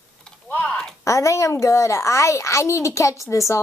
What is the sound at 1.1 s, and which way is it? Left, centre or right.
A woman's voice, left.